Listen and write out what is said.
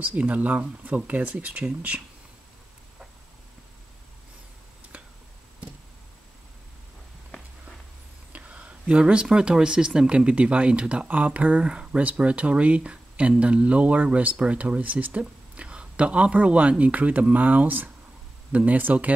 In the lung for gas exchange. Your respiratory system can be divided into the upper respiratory and the lower respiratory system. The upper one includes the mouth, the nasal